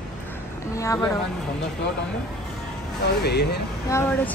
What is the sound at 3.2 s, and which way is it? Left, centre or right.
Speech, left.